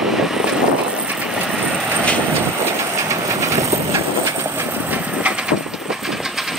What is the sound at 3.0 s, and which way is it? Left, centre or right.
Train, right.